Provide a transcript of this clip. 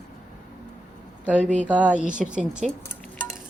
넓이가 20cm.